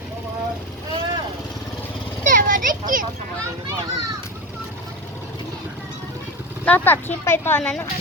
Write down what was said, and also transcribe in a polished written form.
แต่ว่าได้กลิ่น เราตัดคลิปไปตอนนั้น